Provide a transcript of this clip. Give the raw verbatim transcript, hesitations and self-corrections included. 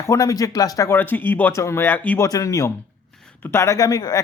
এখন আমি যে ক্লাসটা করাচ্ছি ই বচন, ই বচনের নিয়ম, তো তার আগে আমি।